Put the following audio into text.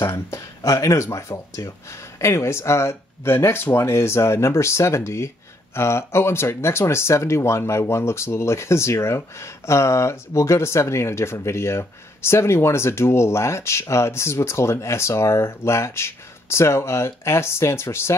Time. And it was my fault too. Anyways, the next one is number 70. Oh, I'm sorry. Next one is 71. My one looks a little like a zero. We'll go to 70 in a different video. 71 is a dual latch. This is what's called an SR latch. So S stands for set.